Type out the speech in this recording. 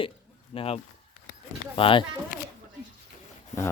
นะครับ ไป นะครับ